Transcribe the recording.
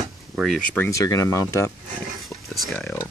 where your springs are going to mount up. Flip this guy over.